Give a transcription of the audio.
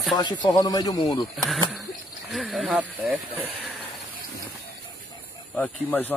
Faixa e forró no meio do mundo. É na testa. Aqui mais uma.